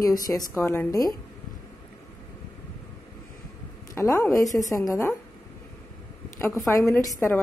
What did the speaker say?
Use చేసుకోవాలండి. అలా వేసేసాం కదా, ఒక 5 మినిట్స్ తర్వాత.